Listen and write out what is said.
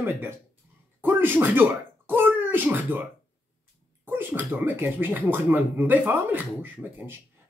ما دارت. كلش مخدوع، كلش مخدوع، كلش مخدوع. ما كانش باش نخدموا خدمة نظيفة، ما نخدموش، ما كانش.